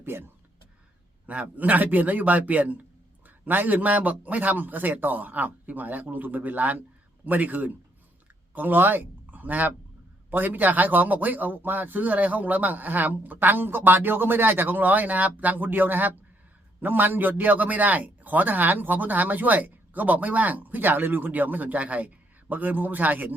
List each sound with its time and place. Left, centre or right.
0.0 s speech: right
1.3 s a man's voice: right